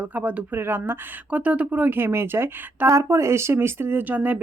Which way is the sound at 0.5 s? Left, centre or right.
Right.